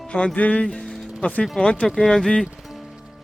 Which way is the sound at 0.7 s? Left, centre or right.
Centre.